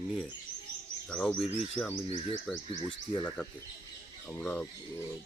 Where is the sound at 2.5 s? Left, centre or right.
Centre.